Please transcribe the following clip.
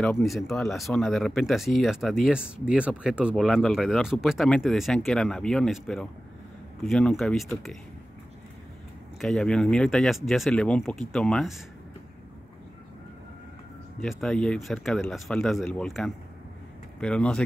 Ovnis en toda la zona, de repente así hasta 10 objetos volando alrededor. Supuestamente decían que eran aviones, pero pues yo nunca he visto que haya aviones. Mira, ahorita ya se elevó un poquito más. Ya está ahí cerca de las faldas del volcán. Pero no sé.